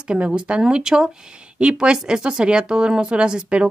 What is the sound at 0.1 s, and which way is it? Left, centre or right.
Speech, right.